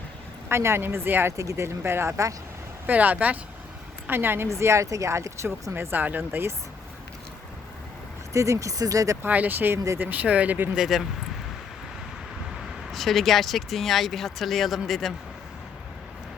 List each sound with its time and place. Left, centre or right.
0.4 s speech: right
1.4 s speech: right
2.8 s a woman's voice: right
4.4 s speech: right
8.3 s speech: right
9.2 s speech: right
9.7 s speech: right
10.0 s speech: right
10.8 s speech: centre
12.9 s speech: centre